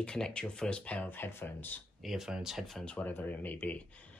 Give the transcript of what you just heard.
Connect your first pair of headphones, earphones, headphones, whatever it may be.